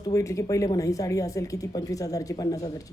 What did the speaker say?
तू बघितली की पहिले म्हणा ही साडी असेल किती, 25,000ची, 50,000ची.